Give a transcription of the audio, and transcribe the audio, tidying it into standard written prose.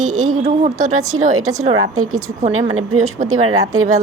এই মুহূর্তটা ছিল, এটা ছিল রাতের কিছুক্ষণে, মানে বৃহস্পতিবার রাতের বেলা।